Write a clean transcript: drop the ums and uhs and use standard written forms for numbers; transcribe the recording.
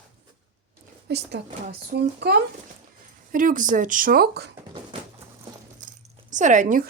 Ось така сумка. Рюкзачок середніх.